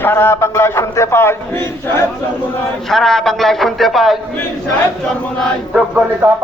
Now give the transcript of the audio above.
সারা বাংলায় শুনতে পাই, সারা বাংলায় শুনতে পাই, যোগ্য নেতা।